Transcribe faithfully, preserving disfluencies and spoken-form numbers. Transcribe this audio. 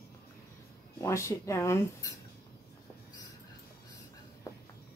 Wash it down.